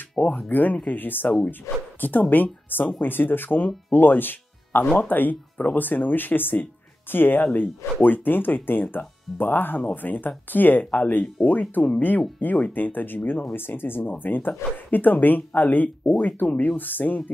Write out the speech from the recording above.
Orgânicas de Saúde, que também são conhecidas como LOS. Anota aí para você não esquecer, que é a Lei 8080/90, que é a Lei 8080 de 1990 e também a Lei 8100.